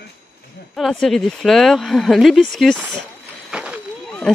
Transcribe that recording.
La série des fleurs, l'hibiscus.